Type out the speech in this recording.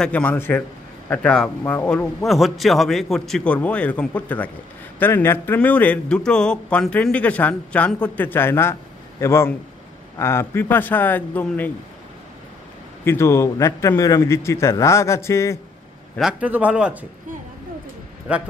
থাকে মানুষের একটা হচ্ছে হবে, করছি করব, এরকম করতে থাকে। তাহলে ন্যাট্রামিউরের দুটো কন্ট্রাইন্ডিকেশান, চান করতে চায় না এবং পিপাসা একদম নেই। কিন্তু ন্যাট্রামিউর আমি দিচ্ছি, তার রাগ আছে, রাগটা তো ভালো আছে, রাগটা।